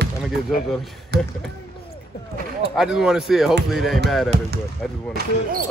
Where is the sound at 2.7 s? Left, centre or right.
Centre.